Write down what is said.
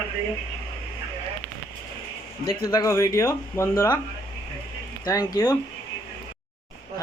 দেখতে থাকো ভিডিও বন্ধুরা। Thank you.